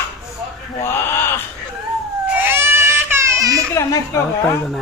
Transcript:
ಬರ್ತಾ ಇದ್ದಾನೆ.